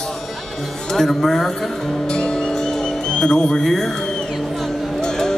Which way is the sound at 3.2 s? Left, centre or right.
Centre.